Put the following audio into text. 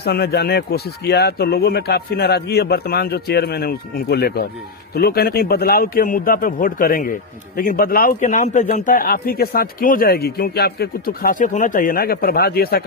हमने जानने की कोशिश किया तो लोगों में काफी नाराजगी है वर्तमान जो चेयरमैन है उनको लेकर। तो लोग कहीं ना कहीं बदलाव के मुद्दा पे वोट करेंगे, लेकिन बदलाव के नाम पे जनता आप ही के साथ क्यों जाएगी? क्योंकि आपके कुछ तो खासियत होना चाहिए ना कि प्रभात जी ऐसा।